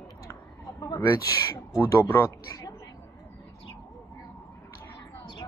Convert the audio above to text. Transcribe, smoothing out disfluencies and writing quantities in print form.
Већ у доброти.